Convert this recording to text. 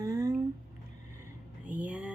Ayan.